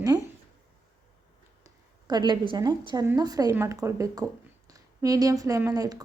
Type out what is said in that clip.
ಕಡಲೆ ಬೀಜನ ಚೆನ್ನಾಗಿ ಫ್ರೈ ಮಾಡ್ಕೊಳ್ಬೇಕು. ಮೀಡಿಯಮ್ ಫ್ಲೇಮಲ್ಲೇ ಇಟ್ಕೊಂಡು.